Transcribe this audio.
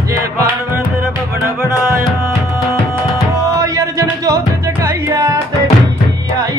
जे पांडव तेरा भवन बनाया। ओ अर्जन जोत जगाई ऐ देवी आई।